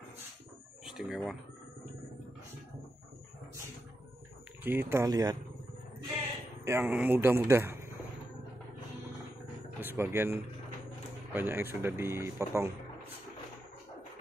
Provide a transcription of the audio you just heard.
Istimewa. Kita lihat yang muda-muda. Terus bagian banyak yang sudah dipotong.